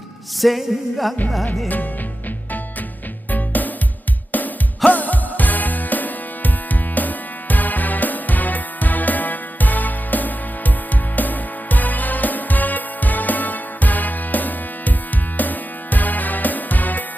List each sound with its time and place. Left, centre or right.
0.4 s a sound: centre
1.5 s music: left
3.2 s music: left